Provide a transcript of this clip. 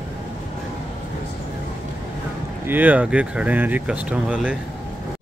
ये आगे खड़े हैं जी कस्टम वाले।